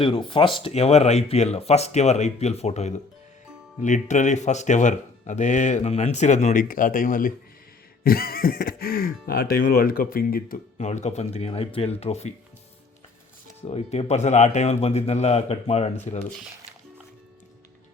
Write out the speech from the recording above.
ಇವರು first ever IPL, first ever IPL photo ಇದು, literally first ever. ಅದೇ ನಾನು ಅಂಟ್ಸಿರೋದು ನೋಡಿ ಆ ಟೈಮಲ್ಲಿ. ಆ ಟೈಮಲ್ಲಿ ವರ್ಲ್ಡ್ ಕಪ್ ಹಿಂಗಿತ್ತು. ವರ್ಲ್ಡ್ ಕಪ್ ಅಂತೀನಿ, IPL trophy. So ಈ ಪೇಪರ್ಸಲ್ಲಿ ಆ ಟೈಮಲ್ಲಿ ಬಂದಿದ್ದನ್ನೆಲ್ಲ ಕಟ್ ಮಾಡಿ ಅಂಟಿಸಿರೋದು.